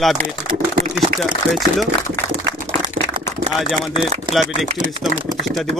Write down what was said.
ক্লাবের প্রতিষ্ঠা হয়েছিল। আজ আমাদের ক্লাবের 41তম প্রতিষ্ঠা দিবস।